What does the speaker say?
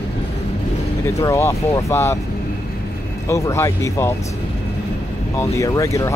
And it'd throw off 4 or 5 over height defaults on the irregular.